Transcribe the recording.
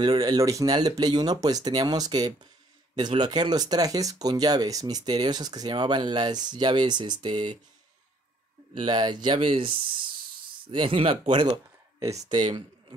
El original de Play 1, pues teníamos que desbloquear los trajes con llaves misteriosas que se llamaban las llaves, las llaves, ni me acuerdo.